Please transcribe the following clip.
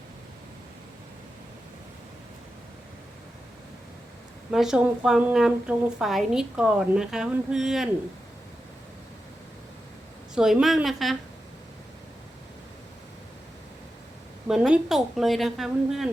มาชมความงามตรงฝายนี้ก่อนนะคะเพื่อนๆ สวยมากนะคะ เหมือนน้ำตกเลยนะคะเพื่อนๆ